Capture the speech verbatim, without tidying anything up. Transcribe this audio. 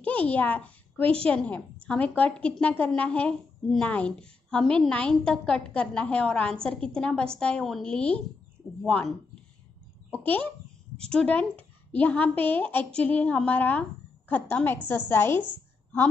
ठीक है, ये क्वेश्चन है। हमें कट कितना करना है? नाइन। हमें नाइन तक कट करना है और आंसर कितना बचता है? Only one. Okay student, यहाँ पे एक्चुअली हमारा ख़त्म एक्सरसाइज। हम।